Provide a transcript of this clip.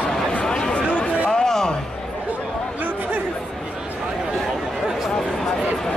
Ah.